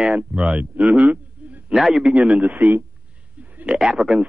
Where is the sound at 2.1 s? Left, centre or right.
Right.